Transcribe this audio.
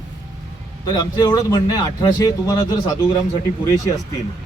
तर आमचं एवढंच म्हणणं आहे, 1800 तुम्हाला जर साधुग्रामसाठी पुरेशी असतील.